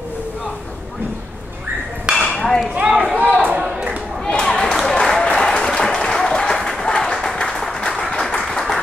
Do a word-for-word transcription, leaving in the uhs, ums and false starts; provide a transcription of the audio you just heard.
Nice.